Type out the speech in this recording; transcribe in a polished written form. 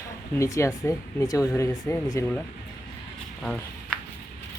নিচে আছে, নিচেও ঝরে গেছে নিচেরগুলা। আর।